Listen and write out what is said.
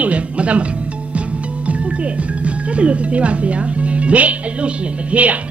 လို့လဲမတတ်မ ဟုတ်ကဲ့ကြိုက်သလိုစစ်ဆေးပါဆရာ။ မင်းအလုပ်ရှင်သူဌေးက။